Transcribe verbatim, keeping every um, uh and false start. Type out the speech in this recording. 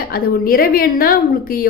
அது நிறைவேறினா உங்களுக்கு.